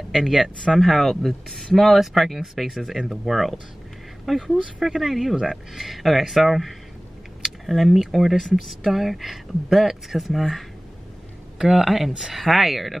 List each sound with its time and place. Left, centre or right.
0.1 s speech: centre
0.7 s speech: centre
7.4 s a sound: centre
8.1 s speech: centre
11.5 s a sound: right
11.8 s speech: centre